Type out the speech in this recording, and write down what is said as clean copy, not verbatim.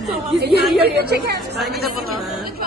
Biz geri geriye çeker misin? Bir de bunu.